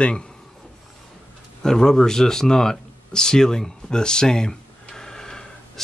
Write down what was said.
Thing. That rubber's just not sealing the same.